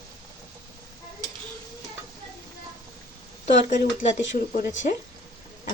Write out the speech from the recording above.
তরকারি উতলাতে শুরু করেছে।